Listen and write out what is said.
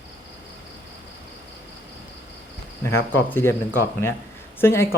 นะครับกรอบสี่เหลี่ยมหนึ่งกรอบตรงเนี้ยซึ่งไอ้กร